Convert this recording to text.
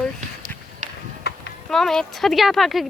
Muhammed, hadi gel parka.